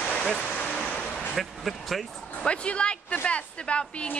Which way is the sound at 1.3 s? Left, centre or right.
Centre.